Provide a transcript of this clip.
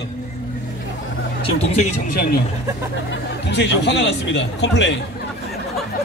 지금 동생이 잠시만요. 동생이 지금 화가 났습니다. 컴플레인.